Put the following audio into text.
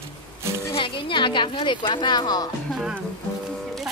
今天给你家干活的管饭哈。嗯。